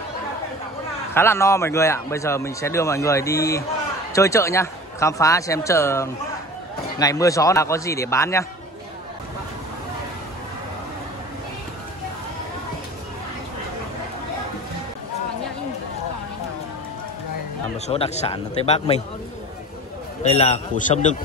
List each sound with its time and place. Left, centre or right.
1.1 s a man's voice: centre
17.7 s speech: centre
20.2 s speech: centre